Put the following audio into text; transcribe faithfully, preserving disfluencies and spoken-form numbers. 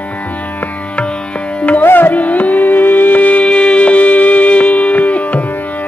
मोरी।